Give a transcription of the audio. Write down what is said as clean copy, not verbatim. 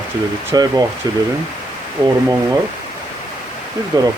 Bahçeleri, çay bahçeleri, ormanlar. Bir taraf.